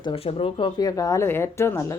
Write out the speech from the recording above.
പക്ഷേ ബ്രൂ കോഫിയെക്കാളും ഏറ്റവും നല്ലത്.